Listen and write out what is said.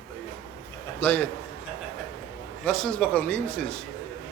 Dayı. Nasılsınız bakalım, iyi misiniz?